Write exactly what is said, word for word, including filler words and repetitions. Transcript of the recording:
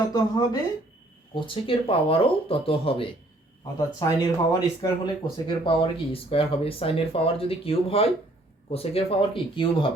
যত হবে, কোসেকের পাওয়ারও তত হবে। অর্থাৎ সাইনের পাওয়ার স্কোয়ার হলে কোসেকের পাওয়ার কি স্কোয়ার হবে। সাইনের পাওয়ার যদি কিউব হয়, কোসেকের পাওয়ার কি কিউব হবে।